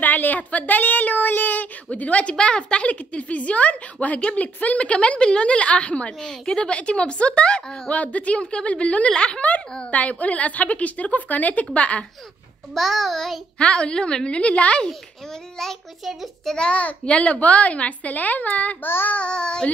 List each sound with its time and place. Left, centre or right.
0.0 s speech: left
1.9 s a child's voice: left
2.3 s a woman's voice: left
7.9 s a woman's voice: left
9.8 s a child's voice: left
12.7 s child singing: centre
13.6 s a woman's voice: left
15.5 s a child's voice: centre
16.0 s a child's voice: centre
16.7 s a child's voice: left
18.8 s child singing: left
19.1 s a woman's voice: left